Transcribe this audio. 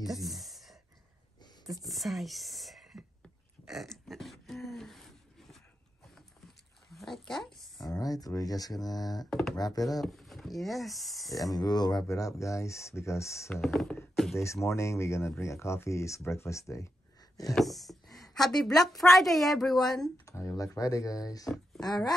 That's the size. All right, guys. All right, we're just gonna wrap it up. Yes. I mean, we will wrap it up, guys, because today's morning we're gonna drink a coffee. It's breakfast day. Yes. Happy Black Friday, everyone. Happy Black Friday, guys. All right.